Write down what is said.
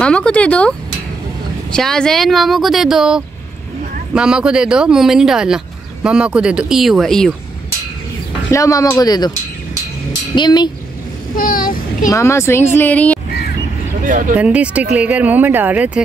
मामा को दे दो, शाहजैन मामा को दे दो, मामा को दे दो, मुंह में नहीं डालना, मामा को दे दो। ईयू है, ईयू, लाओ मामा को दे दो। Give me. मामा स्विंग्स ले रही हैं, गंदी स्टिक लेकर मुंह में डाल रहे थे।